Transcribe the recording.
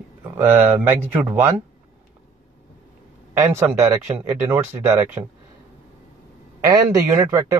Magnitude 1 and some direction, it denotes the direction. And the unit vector.